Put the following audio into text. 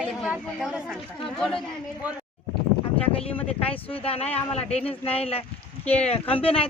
आमच्या गल्लीमध्ये काही सुविधा नाही, आम्हाला ड्रेनेज नाही, खंबे नाही.